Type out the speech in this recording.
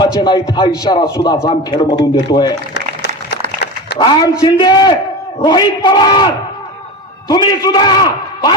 नाहीत, हा इशारा सुद्धा जामखेड मधून देतोय. राम शिंदे, रोहित पवार, तुम्ही सुद्धा.